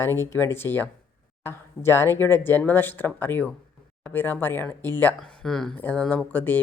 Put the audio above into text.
ജാനകിക്ക് വേണ്ടി ചെയ്യാം. ജാനകിയുടെ ജന്മനക്ഷത്രം അറിയോ? അഭിറാം പറയാണ്, ഇല്ല. എന്നാൽ നമുക്ക്.